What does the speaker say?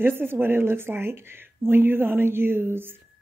This is what it looks like when you're going to use.